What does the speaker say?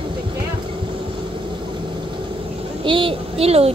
Ý lùi.